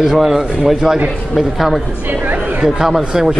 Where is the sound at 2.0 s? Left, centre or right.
Right.